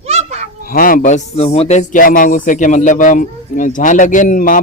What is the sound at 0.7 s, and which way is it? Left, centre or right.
Speech, left.